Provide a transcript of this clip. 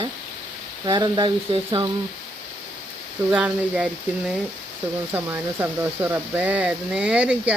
വേറെന്താ വിശേഷം? സുഖമാണെന്ന് വിചാരിക്കുന്നു. സുഖവും സമാനവും സന്തോഷവും റബ്ബേ. നേരെ എനിക്ക്.